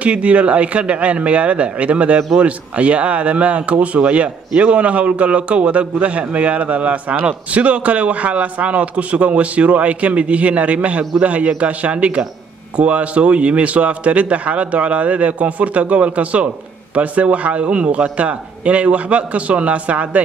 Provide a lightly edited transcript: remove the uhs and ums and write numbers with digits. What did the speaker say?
Dilal ay ka dhaceen magaalada, ciidamada booliska ayaa aad ammaanka u sugaya, iyagoona howlgallo ka wada gudaha magaalada Laascaanood. Sidoo kale waxaa Laascaanood ku sugan wasiiro ay ka mid yihiin arrimaha gudaha iyo gaashaandhigga, kuwaasoo u yimi soo aftaridda xaaladda colaadeed ee koonfurta gobolka Sool, balse waxa ay u muuqataa inay waxba ka soo naasacadayn.